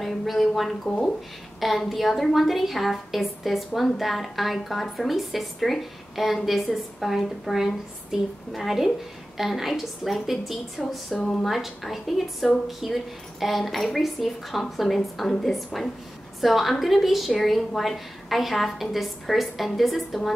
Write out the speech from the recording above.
I really want gold. And the other one that I have is this one that I got from my sister, and this is by the brand Steve Madden, and I just like the detail so much. I think it's so cute, and I received compliments on this one. So I'm gonna be sharing what I have in this purse, and this is the one